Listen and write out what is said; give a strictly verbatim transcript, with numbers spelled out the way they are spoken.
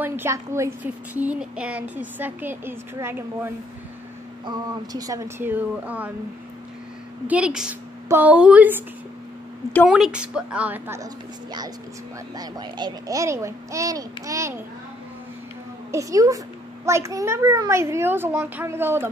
One Jack Lloyd fifteen, and his second is Dragonborn um two seven two. Um, get exposed. Don't expose. Oh, I thought that was Beast. Yeah, it was Beast. But anyway, anyway, any, any. If you've, like, remember my videos a long time ago, the